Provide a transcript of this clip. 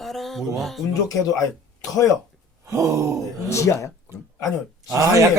뭐야? 운 좋게도 아니 커요. 지하야? 그럼? 아니요. 아, 약간.